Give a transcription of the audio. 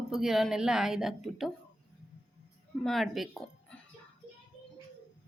ಕಪ್ಪಗಿರೋನೆಲ್ಲ ಆಯ್ದಾಕ್ಬಿಟ್ಟು ಮಾಡಬೇಕು.